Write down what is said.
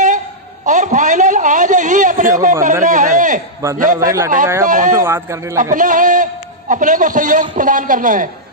और फाइनल आज ही अपने को करना है। बंदर उधर ही लटक आया, फोन पे बात करने लगा। अपना है, अपने को सहयोग प्रदान करना है।